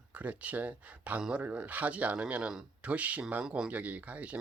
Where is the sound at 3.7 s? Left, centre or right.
Right.